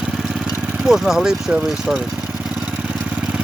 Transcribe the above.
Можна глибше виставити.